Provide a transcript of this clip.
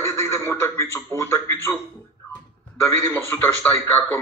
Ajde da idemo utakmicu po utakmicu, da vidimo sutra šta i kako.